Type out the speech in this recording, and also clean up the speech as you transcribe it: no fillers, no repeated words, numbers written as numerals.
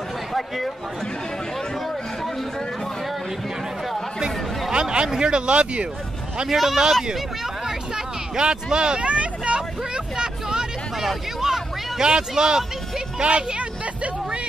Thank you. I'm here to love you. I'm here to love you. Let's be real for a second. God's love. There is no proof that God is real. You want real? God's love. All these people right here, this is real.